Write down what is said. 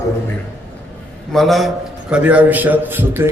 करून मला कधी आयुष्यात सुते.